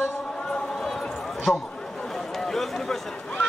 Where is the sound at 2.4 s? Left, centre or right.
Centre.